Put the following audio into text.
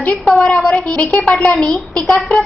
अजित पवारांवरही विखे पाटलांनी टीकास्त्र.